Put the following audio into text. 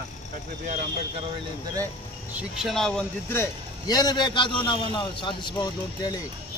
Doctor BR Ambedkar ಅವರು ಹೇಳಿದ್ದಾರೆ, ಶಿಕ್ಷಣ ಒಂದಿದ್ದರೆ ಏನು ಬೇಕಾದರೂ ನಾವು ಸಾಧಿಸಬಹುದು ಅಂತೇಳಿ.